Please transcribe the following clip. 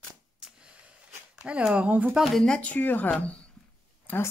Alors, on vous parle de nature. Alors,